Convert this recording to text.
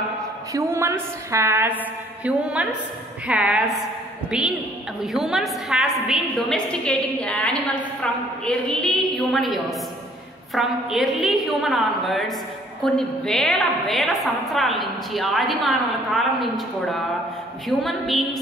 Humans has been domesticating animals from early human years. From early human onwards, కొన్ని వేల వేల సంవత్సరాల నుంచి, ఆది మానవుల కాలం నుంచి కూడా హ్యూమన్ బీయింగ్స్.